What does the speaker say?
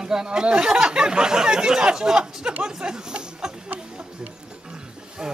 Danke an alle.